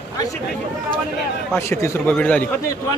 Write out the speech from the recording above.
530 रुपये बीट झाली.